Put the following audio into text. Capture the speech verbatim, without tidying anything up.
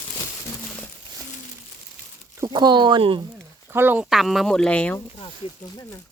ทุกคนเขาลงต่ำมาหมดแล้ว Traffic.